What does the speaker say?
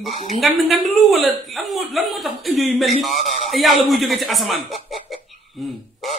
Ngand ngand lu wala lan moo tax audio yi mel ni Yàlla buy jógee ci asamaan?